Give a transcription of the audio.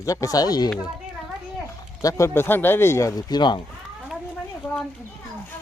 จักไปไสอีก จักเพิ่นไปทางใดเด้อยู่นี่พี่น้อง มาดีมานี่ก่อน